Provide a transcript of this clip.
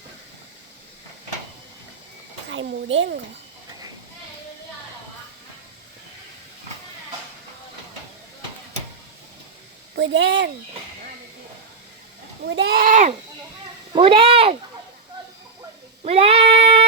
ไข่หมูเด้งเหรอ หมูเด้ง หมูเด้ง หมูเด้ง หมูแดง。